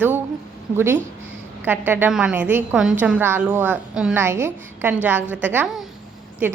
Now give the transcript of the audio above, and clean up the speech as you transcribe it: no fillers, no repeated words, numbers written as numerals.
గుడి కట్టడం అనేది కొంచెం రాళ్ళు ఉన్నాయి, కానీ జాగ్రత్తగా.